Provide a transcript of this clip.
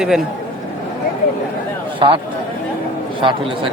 দিবেন? 60 হলে।